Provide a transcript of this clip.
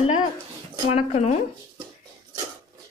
நல்லா வணக்கணும்.